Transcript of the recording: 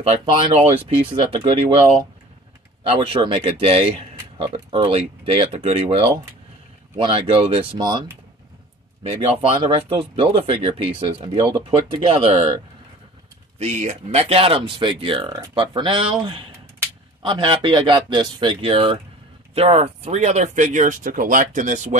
If I find all his pieces at the Goodie Will, I would sure make a day of an early day at the Goodie Will when I go this month. Maybe I'll find the rest of those Build-A-Figure pieces and be able to put together the Maccadam's figure. But for now, I'm happy I got this figure. There are three other figures to collect in this